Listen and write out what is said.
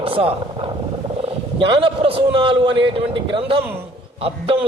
జ్ఞానప్రసూనాలు అనేటువంటి గ్రంథం అద్దం.